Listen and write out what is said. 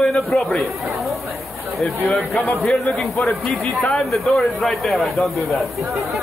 Inappropriate. If you have come up here looking for a PG time, the door is right there. I don't do that.